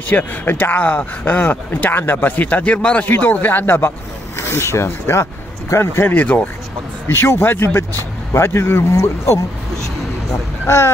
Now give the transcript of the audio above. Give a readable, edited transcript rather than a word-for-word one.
نتاع عنابه، c'est-à-dire ما راش يدور في عنابه. كان يدور يشوف هذه البنت وهذه الام.